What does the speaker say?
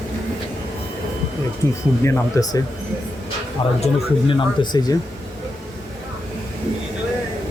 একজন ফুড নিয়ে নামতেছে, আর একজনও ফুড নিয়ে নামতেছে। এই যে।